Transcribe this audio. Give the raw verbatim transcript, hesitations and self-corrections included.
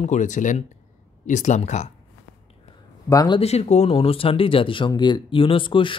করেছিলেন ইসলাম খাঁ। বাংলাদেশের কোন অনুষ্ঠানটি জাতিসংঘের ইউনেস্কো?